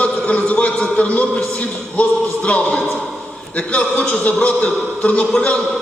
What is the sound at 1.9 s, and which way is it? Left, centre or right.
Music, left.